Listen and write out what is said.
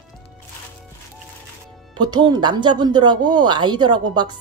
보통 남자분들하고 아이들하고 막